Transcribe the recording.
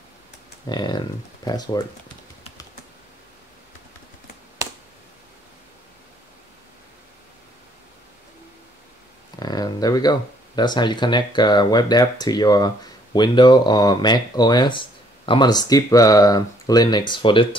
And password. And there we go. That's how you connect WebDAV to your Windows or Mac OS. I'm gonna skip Linux for this.